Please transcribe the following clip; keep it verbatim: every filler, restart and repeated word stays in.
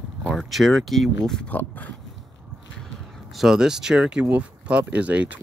Our Cherokee Wolf Pup. So this Cherokee Wolf Pup is a